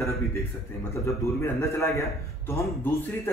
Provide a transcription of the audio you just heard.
तरफ भी देख सकते हैं। मतलब जब दूरबीन अंदर चला गया तो हम दूसरी तरफ।